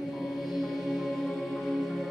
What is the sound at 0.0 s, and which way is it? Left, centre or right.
Music, centre.